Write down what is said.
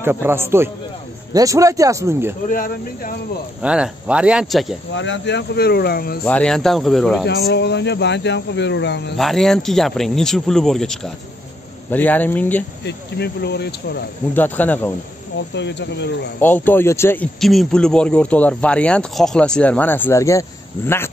Простой. Necha pul aytyapsiz bunga? 4,5 ming kami bor. Mana, variantchi aka. Varianti ham qilib beraveramiz. Variant ham qilib beraveramiz. Kamroq odamga bank ham qilib beraveramiz. Variantga gapiring, necha puli borga chiqadi? 1,5 mingga? 2000 puli borga chiqaradi. Muddati qanaqa uni? 6 oygacha qilib beraveramiz. 6 oygacha 2000 puli borga o'rtoqlar variant xohlasanglar mana sizlarga naqd.